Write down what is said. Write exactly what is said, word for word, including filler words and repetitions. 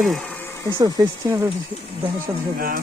দেখছো, ফেস চিনে ফেলছে দেখার সাথে সাথে।